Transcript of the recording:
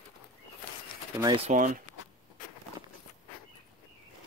A nice one.